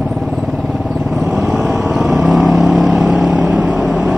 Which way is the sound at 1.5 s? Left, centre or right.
Centre.